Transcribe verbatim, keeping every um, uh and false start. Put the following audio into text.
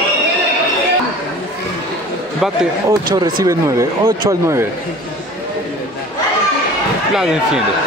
Bate ocho, recibe nueve. ocho al nueve. La defiende.